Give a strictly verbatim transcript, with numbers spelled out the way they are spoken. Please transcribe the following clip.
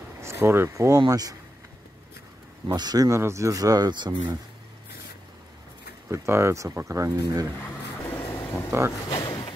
Скорая помощь. Машины разъезжаются, блин. Пытаются, по крайней мере. Вот так.